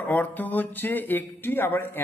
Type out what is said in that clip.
অর্থ হচ্ছে একটি, আবার।